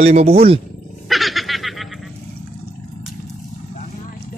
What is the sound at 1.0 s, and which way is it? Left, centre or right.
Snicker, centre.